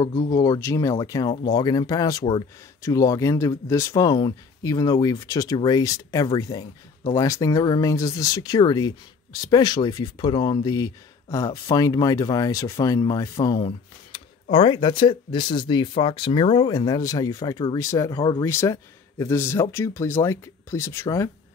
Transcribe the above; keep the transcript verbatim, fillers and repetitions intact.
Google or Gmail account login and password to log into this phone, even though we've just erased everything. The last thing that remains is the security, especially if you've put on the uh, Find My Device or Find My Phone. All right, that's it. This is the Fox Miro, and that is how you factory reset, hard reset. If this has helped you, please like, please subscribe.